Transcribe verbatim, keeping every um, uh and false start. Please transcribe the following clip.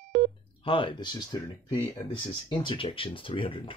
Hi, this is Tutor Nick P, and this is Interjections three hundred.